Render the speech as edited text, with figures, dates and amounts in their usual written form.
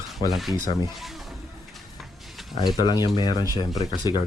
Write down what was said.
Walang kisame. Ito lang yung meron syempre kasi.